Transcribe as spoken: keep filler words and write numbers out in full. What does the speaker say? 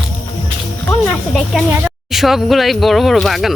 সবগুলাই বড় বড় বাগান।